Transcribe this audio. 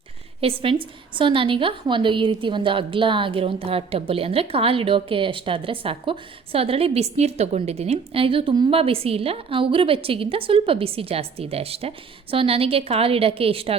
S friends, so ನಾನೀಗ ಒಂದು ಈ ರೀತಿ ಒಂದು ಅಗ್ಲ ಆಗಿರುವಂತಹ ಟಬ್ಬಲ್ಲಿ, ಅಂದರೆ ಕಾಲಿಡೋಕೆ ಅಷ್ಟಾದರೆ ಸಾಕು. ಸೊ ಅದರಲ್ಲಿ ಬಿಸಿನೀರು ತೊಗೊಂಡಿದ್ದೀನಿ. ಇದು ತುಂಬ ಬಿಸಿ ಇಲ್ಲ, ಉಗುರು ಬೆಚ್ಚಗಿಂತ ಸ್ವಲ್ಪ ಬಿಸಿ ಜಾಸ್ತಿ ಇದೆ ಅಷ್ಟೇ. ಸೊ ನನಗೆ ಕಾಲಿಡೋಕ್ಕೆ ಇಷ್ಟ.